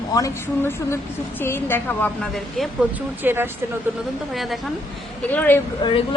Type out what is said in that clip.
অনেক সুন্দর সুন্দর কিছু চেইন দেখাবো আপনাদেরকে। প্রচুর চেইন আসছে নতুন নতুন। তো ভাইয়া দেখান, এগুলো রেগুলার।